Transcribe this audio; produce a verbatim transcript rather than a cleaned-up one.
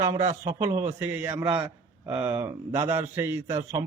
আমরা সফল হব, সেই আমরা আহ, দাদার সেই তার।